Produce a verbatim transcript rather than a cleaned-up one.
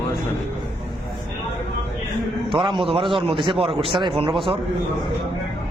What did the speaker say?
তোমার আম্মু তোমার জন্ম দিছে, বড় করছে না এই পনেরো বছর?